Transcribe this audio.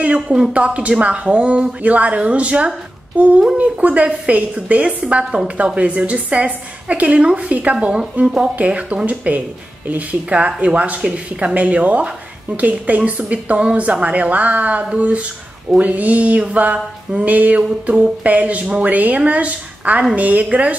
Com um toque de marrom e laranja. O único defeito desse batom que talvez eu dissesse é que ele não fica bom em qualquer tom de pele. Ele fica, eu acho que ele fica melhor em quem tem subtons amarelados, oliva, neutro, peles morenas a negras.